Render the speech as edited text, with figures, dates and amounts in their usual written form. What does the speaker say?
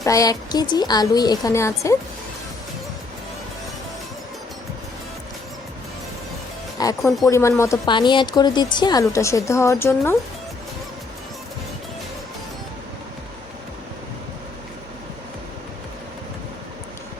প্রায় 1 কেজি আলুই এখানে আছে। এখন পরিমাণ মতো পানি অ্যাড করে দিচ্ছি আলুটা সেদ্ধ হওয়ার জন্য।